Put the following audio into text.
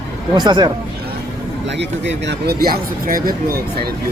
Kumusta, sir? Lagi ko kayo pinapanood. Di ako subscriber, bro. Silent.